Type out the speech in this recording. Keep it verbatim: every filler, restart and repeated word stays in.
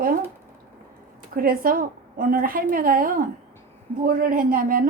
그래서 오늘 할매가요, 뭐를 했냐면.